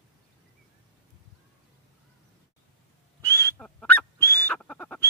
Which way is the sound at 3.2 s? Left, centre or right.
Centre.